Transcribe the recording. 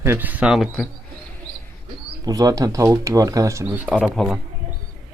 Hepsi sağlıklı. Bu zaten tavuk gibi arkadaşlar. Arap falan.